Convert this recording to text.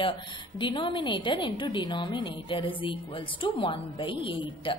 Denominator into denominator is equals to 1 by 8.